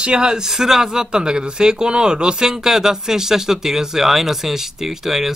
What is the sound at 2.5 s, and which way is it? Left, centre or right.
Speech, centre.